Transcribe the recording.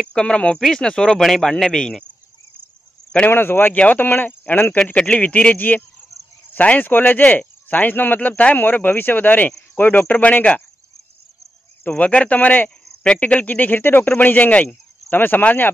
एक कमरा में ऑफिस ने सोरो भणे बारने बेहीने। कणे वणा जोवा गया हो तमने, अणन कटली વીતી રેજી है। साइंस कॉलेज है, साइंस नो मतलब થાય મોરે ભવિષ્ય વધારે, કોઈ ડॉक्टर बनेगा तो वगर તમારે प्रैक्टिकल कीधे खीरते डॉक्टर बनी जाएगा। તમે સમાજને।